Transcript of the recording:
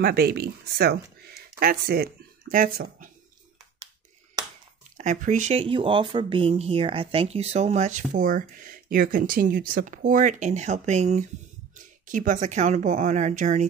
My baby. So that's it. That's all. I appreciate you all for being here. I thank you so much for your continued support and helping keep us accountable on our journey.